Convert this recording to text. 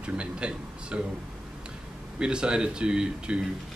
maintain. So we decided to